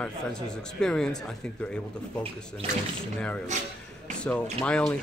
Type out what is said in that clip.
Fencer's experience, I think they're able to focus in those scenarios. So my only